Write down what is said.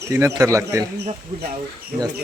तीनच थर लागतील जास्त.